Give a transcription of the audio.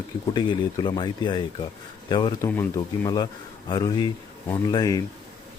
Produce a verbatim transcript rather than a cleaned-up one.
नक्की कुठे गेली आहे तुला माहिती आहे का? त्यावर तो म्हणतो की मला आरोही ऑनलाईन.